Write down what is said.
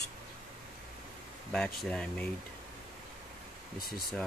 Batch that I made. This is